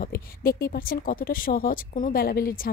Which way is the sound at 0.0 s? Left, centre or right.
Left.